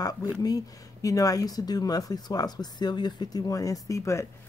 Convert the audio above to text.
With me. You know, I used to do monthly swaps with Sylvia 51NC, but